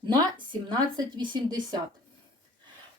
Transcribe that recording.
На 17,80.